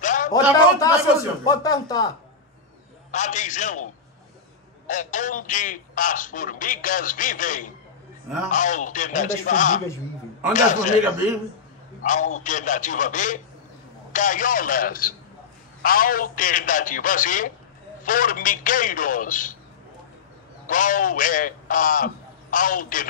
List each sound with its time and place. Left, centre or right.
0.0 s a sound: left
0.3 s speech: centre
3.1 s a man's voice: left
12.0 s a man's voice: left
20.6 s a man's voice: left